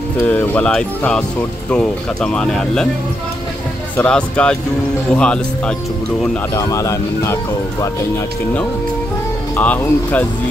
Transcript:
ወላይታ ሶዶ ከተማ ነው ያለን። ስራ አስኪያጁ ውሃ ልስጣችሁ ብሎን አዳማ ላይ የምናውቀው ጓደኛችን ነው። አሁን ከዚህ